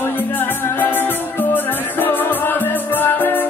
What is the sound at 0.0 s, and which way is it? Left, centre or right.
Music, left.